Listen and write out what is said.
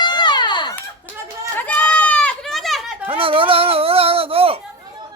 가자! 들어가자! 하나 넣어라, 하나 넣어라, 하나 넣어.